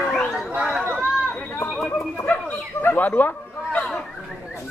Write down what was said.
2-2.